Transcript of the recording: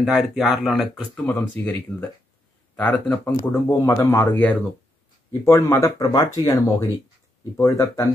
2006-ലാണ് ക്രിസ്തുമതം സ്വീകരിക്കുന്നത്. താരത്തിനൊപ്പം കുടുംബവും മതം മാറുകയായിരുന്നു. ഇപ്പോൾ മതപ്രഭാഷികയാണ് മോഹിനി. ഇപ്പോഴത്തെ തന്റെ